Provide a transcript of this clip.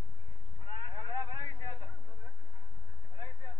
Pará, pará, pará que se ata. Pará que se ata.